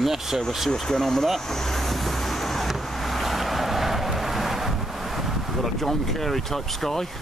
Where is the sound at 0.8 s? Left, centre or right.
Centre.